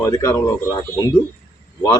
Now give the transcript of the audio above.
అధికారంలోకి రాకముందు.